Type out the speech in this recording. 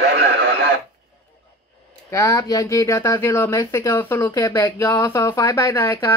ครับ Yankee Delta Zero Mexico Zulu Quebec ยอโซไฟไปไหนคร